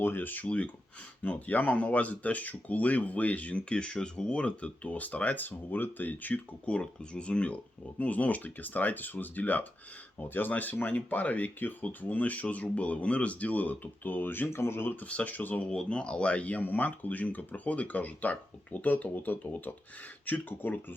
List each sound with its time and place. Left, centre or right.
0.0 s speech: left
0.4 s speech: left
6.7 s speech: left
15.0 s speech: left
15.7 s speech: centre; by 20.7 s left